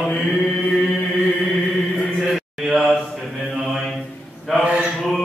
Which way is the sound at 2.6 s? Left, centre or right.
Centre.